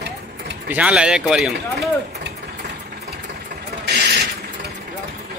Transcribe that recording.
پچھانہہ لے جا اک واری اوہنوں۔